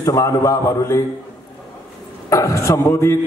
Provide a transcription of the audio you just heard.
महानुभावहरूले सम्बोधित।